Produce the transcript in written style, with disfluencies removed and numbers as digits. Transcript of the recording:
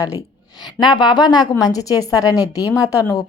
నా బాబా నాకు మంచి చేస్తారనే ధీమాతో నువ్వు.